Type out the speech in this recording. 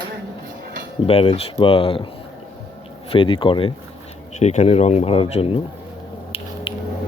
Barrage বা ফেরি করে সেইখানে রং মারার জন্য।